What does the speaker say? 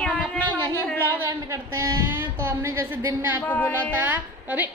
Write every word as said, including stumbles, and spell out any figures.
हम अपना यहीं ब्लॉग एंड करते हैं। तो हमने जैसे दिन में आपको बोला था, अरे।